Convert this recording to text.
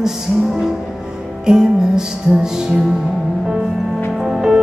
Sjen, immen te sjen.